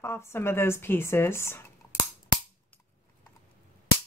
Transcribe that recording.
Off some of those pieces.